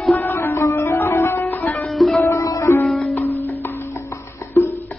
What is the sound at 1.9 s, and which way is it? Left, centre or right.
Music, centre.